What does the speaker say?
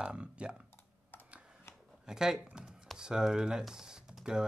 Yeah. Okay, so let's go